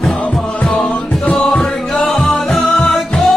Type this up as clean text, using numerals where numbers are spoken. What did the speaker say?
আমার অন্তর কালা।